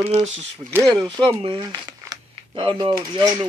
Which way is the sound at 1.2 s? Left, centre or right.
Right.